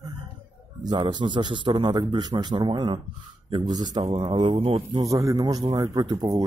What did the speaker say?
Зараз, ну, ця ще сторона так більш-менш нормальна, якби заставлена, але воно, ну, взагалі не можна навіть пройти по вулиці.